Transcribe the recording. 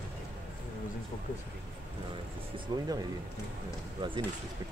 Losing focus. It's slowing down already. Razin is.